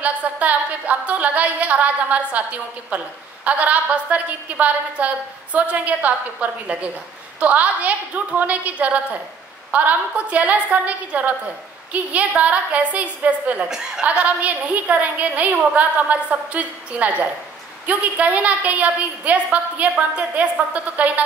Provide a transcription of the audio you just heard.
लग सकता है हम पे, अब तो लगा ही है और आज हमारे साथियों के ऊपर लगा। अगर आप बस्तर की के बारे में सोचेंगे तो आपके ऊपर भी लगेगा। तो आज एकजुट होने की जरूरत है और हमको चैलेंज करने की जरूरत है कि ये धारा कैसे इस बेस पे लगे। अगर हम ये नहीं करेंगे, नहीं होगा तो हमारी सब चीज छीना जाए। क्योंकि कहीं ना कहीं अभी देशभक्त ये बनते, देशभक्त तो कहीं ना।